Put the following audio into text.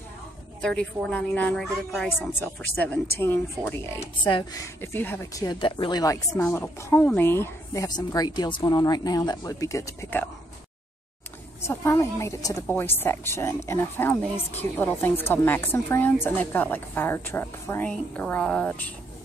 $34.99 regular price, on sale for $17.48. So if you have a kid that really likes My Little Pony, they have some great deals going on right now that would be good to pick up. So I finally made it to the boys section, and I found these cute little things called Max and Friends, and they've got like Fire Truck Frank, Garage.